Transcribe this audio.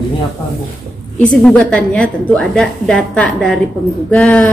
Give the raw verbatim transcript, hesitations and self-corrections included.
Ini apa, Bu? Isi gugatannya tentu ada data dari penggugat.